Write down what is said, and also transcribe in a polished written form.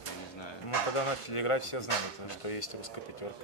Не знаю. Мы когда начали играть, все знали, что есть русская пятерка.